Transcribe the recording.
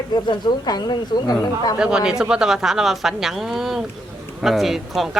เกือบสันสูงขังหนึ่งสูงขังหนึ่งต่ำ แต่วันนี้สมมติว่าถามเราว่าฝันหยังมันสิของกับ